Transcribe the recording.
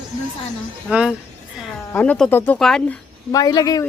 Doon sa ano? Ah, ano, tututukan? Mailagay.